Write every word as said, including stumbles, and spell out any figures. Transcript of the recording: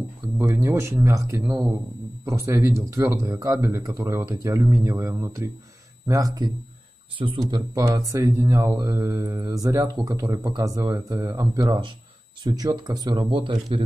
Как бы не очень мягкий, но просто я видел твердые кабели, которые вот эти алюминиевые внутри. Мягкий, все супер. Подсоединял э, зарядку, которая показывает э, ампераж. Все четко, все работает. Перед